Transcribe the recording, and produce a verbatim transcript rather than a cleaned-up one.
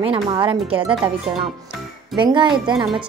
நம்ம ஆரம்பிக்கிறத தவிர்க்கலாம். வெங்காயத்தை நம்ம.